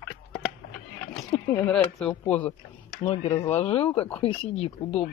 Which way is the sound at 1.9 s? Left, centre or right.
Centre.